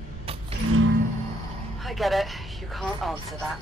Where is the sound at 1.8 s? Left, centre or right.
Centre.